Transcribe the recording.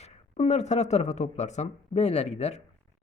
Bunları taraf tarafa toplarsam B'ler gider.